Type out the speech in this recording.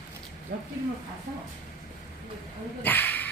엿기름을 가서.